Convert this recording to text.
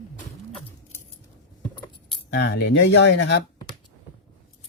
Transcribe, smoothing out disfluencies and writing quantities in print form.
เหรียญย่อยๆนะครับ